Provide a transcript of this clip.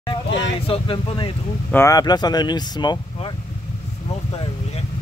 Il saute même pas dans les trous. Ouais, à la place, on a mis Simon. Ouais. Simon, c'est un vrai.